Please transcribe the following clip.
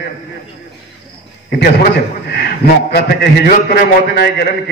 ইতিহাস পড়েছেন? মক্কা থেকে হিজরত করে মদিনায় গেলেন।